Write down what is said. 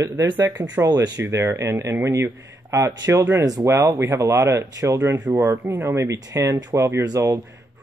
There's that control issue there. And when you, children as well, we have a lot of children who are, maybe 10, 12 years old.